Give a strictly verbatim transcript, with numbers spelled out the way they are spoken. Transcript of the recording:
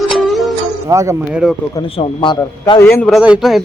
ఆగమ్మా, ఏడవకు, ఒక నిమిషం మాట్లాడు. కాదు, ఏంది బ్రదర్ ఇట్లా?